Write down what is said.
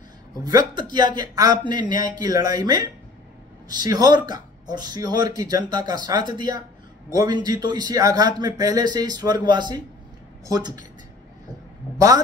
व्यक्त किया कि आपने न्याय की लड़ाई में सीहोर का और सीहोर की जनता का साथ दिया। गोविंद जी तो इसी आघात में पहले से ही स्वर्गवासी हो चुके थे। बाद।